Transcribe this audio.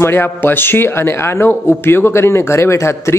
મળ્યા પછી અને આનો ઉપયોગ કરીને ઘરે બેઠા.